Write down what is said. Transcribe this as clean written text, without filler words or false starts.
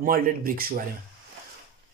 Moulded ब्रिक्सको बारेमा।